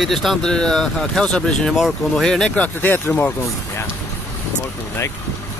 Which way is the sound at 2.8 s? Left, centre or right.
Left.